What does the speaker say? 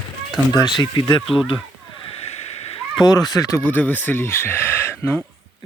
Там далі й піде плоду. Поросель, то буде веселіше. Ну,